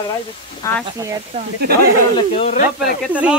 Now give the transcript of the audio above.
Ah, cierto. No, pero le quedó recta. No, pero es que este lado.